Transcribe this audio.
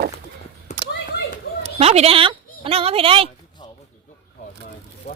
มาผิดได้ครับมานั่งมาผิดได้ ที่เขาก็ถือเขามา